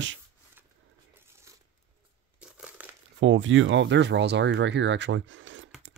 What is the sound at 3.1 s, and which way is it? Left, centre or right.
Speech, right.